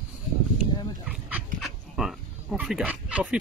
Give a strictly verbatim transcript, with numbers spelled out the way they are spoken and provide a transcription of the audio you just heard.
Right, off you go. Off you.